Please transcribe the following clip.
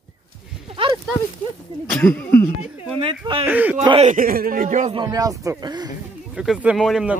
Аре, ставай, стига се. Поне това е ритуал. Това е религиозно място. Тук се молим на.